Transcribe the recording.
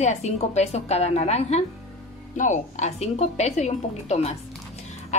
A 5 pesos cada naranja. No, a 5 pesos y un poquito más.